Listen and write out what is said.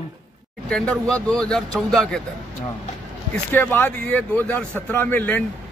Tender हुआ 2014 के अंदर। इसके बाद ये 2017 में लैंड।